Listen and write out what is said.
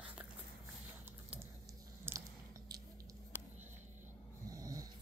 (no speech)